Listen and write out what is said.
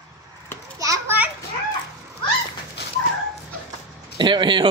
Dạ khoan. Eo eo.